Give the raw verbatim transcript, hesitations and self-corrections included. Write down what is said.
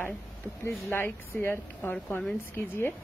तो please like, share और comments कीजिए।